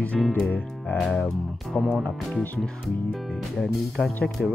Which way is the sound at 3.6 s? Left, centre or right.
Centre.